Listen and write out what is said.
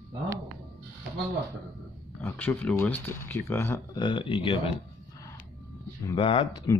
راك شوف l'ouest كيفاه يقابل. من بعد.